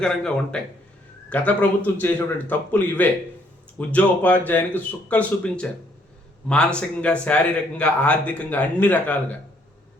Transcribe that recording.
ఉంటాయి. గత ప్రభుత్వం చేసినటువంటి తప్పులు ఇవే. ఉద్యోగ ఉపాధ్యాయునికి సుక్కలు చూపించారు, మానసికంగా, శారీరకంగా, ఆర్థికంగా, అన్ని రకాలుగా.